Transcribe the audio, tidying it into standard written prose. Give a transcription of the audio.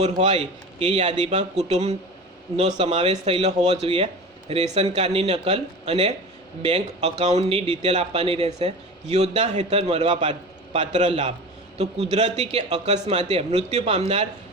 હોય એ યાદીમાં કુટુંબનો સમાવેશ થયેલો હોવો જોઈએ. રેશન કાર્ડની નકલ અને બેંક અકાઉન્ટની ડિટેલ આપવાની રહેશે. યોજના હેઠળ મળવા પાત્ર લાભ, તો કુદરતી કે અકસ્માતે મૃત્યુ પામનાર.